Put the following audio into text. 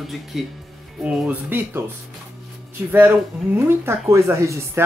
De que os Beatles tiveram muita coisa registrada.